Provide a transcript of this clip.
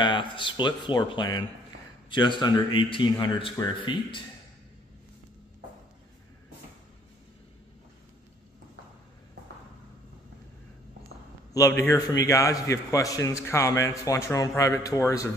Bath split floor plan, just under 1,800 square feet. Love to hear from you guys. If you have questions, comments, want your own private tours of